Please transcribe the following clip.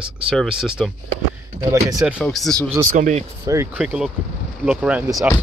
Service system. Now, like I said, folks, this was just going to be a very quick look around this.